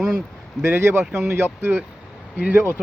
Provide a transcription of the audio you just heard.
Onun belediye başkanlığı yaptığı ilde.